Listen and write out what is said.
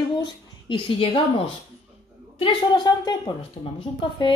Bus y si llegamos 3 horas antes, pues nos tomamos un café.